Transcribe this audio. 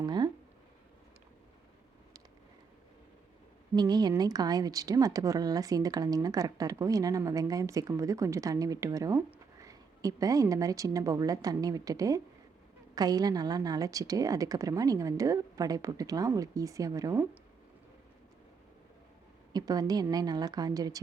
நீங்கள் எண்ணெய் காய வச்சுட்டு மற்ற பொருளெல்லாம் சேர்ந்து கலந்திங்கன்னா கரெக்டாக இருக்கும். ஏன்னா நம்ம வெங்காயம் சேர்க்கும்போது கொஞ்சம் தண்ணி விட்டு வரும். இப்போ இந்த மாதிரி சின்ன பவுலில் தண்ணி விட்டுட்டு கையில் நல்லா நனைச்சிட்டு அதுக்கப்புறமா நீங்கள் வந்து வடை போட்டுக்கலாம், உங்களுக்கு ஈஸியாக வரும். இப்போ வந்து எண்ணெய் நல்லா காஞ்சிருச்சு.